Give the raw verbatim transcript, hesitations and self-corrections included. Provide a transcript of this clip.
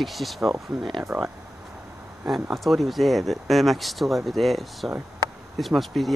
Just fell from there, right? And I thought he was there, but Ermac's still over there, so this must be the